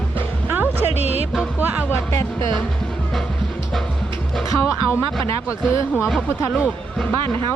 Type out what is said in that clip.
เอ้าเฉลี pourquoi avoir tête เขาเอามาประดับก็คือหัวพระพุทธรูปบ้านเฮา